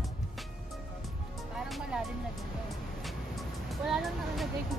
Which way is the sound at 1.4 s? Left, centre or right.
Centre.